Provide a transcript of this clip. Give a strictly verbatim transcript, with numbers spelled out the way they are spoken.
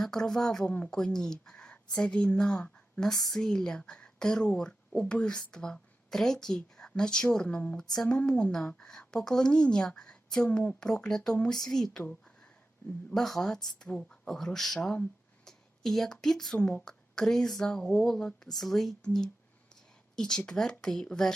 На кровавому коні це війна, насилля, терор, убивства. Третій на чорному це мамона, поклоніння цьому проклятому світу, багатству, грошам. І як підсумок криза, голод, злидні. І четвертий верш.